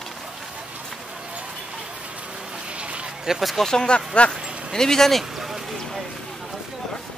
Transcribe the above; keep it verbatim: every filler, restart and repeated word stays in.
Krepes kosong tak, tak. Ini bisa nih.